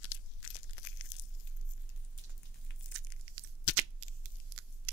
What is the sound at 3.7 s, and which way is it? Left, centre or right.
Scissors, right.